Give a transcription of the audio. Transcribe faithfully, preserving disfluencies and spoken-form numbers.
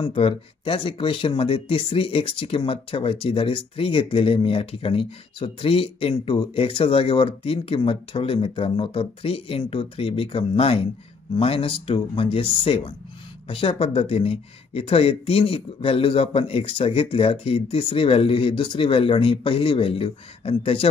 नंतर त्याच इक्वेशनमध्ये तिसरी एक्सची किंमत ठेवायची, that is three घेतलेली आहे मी या ठिकाणी. So three into एक्सच्या जागेवर तीन किंमत ठेवली मित्रांनो, तर three into three become nine minus two म्हणजे सेवन. अशा पद्धतीने इथं हे तीन व्हॅल्यूज आपण एक्सच्या घेतल्यात, ही तिसरी व्हॅल्यू, ही दुसरी व्हॅल्यू आणि ही पहिली व्हॅल्यू, आणि त्याच्या.